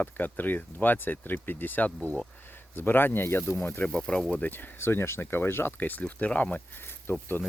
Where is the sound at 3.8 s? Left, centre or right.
Centre.